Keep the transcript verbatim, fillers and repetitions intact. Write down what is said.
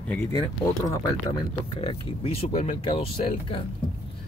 Y aquí tiene otros apartamentos que hay aquí. Vi supermercado cerca.